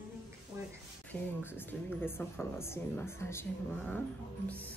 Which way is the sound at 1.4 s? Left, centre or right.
Centre.